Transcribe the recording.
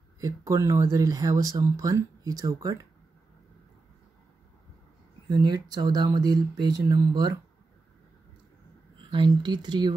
89वरील have some fun ही चौकट. Unit 14मधील page number 93.